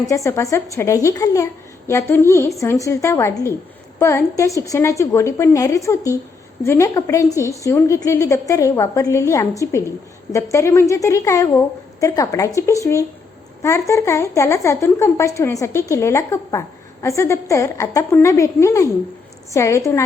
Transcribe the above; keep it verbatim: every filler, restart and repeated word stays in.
सपासप छड्याही खाल्ल्या. यातूनही सहनशीलता वाढली. पण त्या शिक्षणाची गोडी पण न्यारीच होती. जुन्या कपड्यांची शिवून घेतलेली दप्तरे वापरलेली आमची पिढी. दप्तरे म्हणजे तरी काय हो, तर कापडाची पिशवी. फार तर काय, त्यालाच आतून कंपास ठेवण्यासाठी केलेला कप्पा. असं दप्तर आता पुन्हा भेटणे नाही. शाळेतून.